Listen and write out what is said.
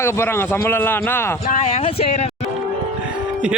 போகிறாங்க சம்பளம்லாம் அண்ணா. நான் எங்க செய்கிறேன்?